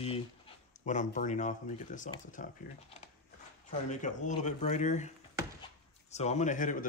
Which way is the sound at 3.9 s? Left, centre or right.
Left.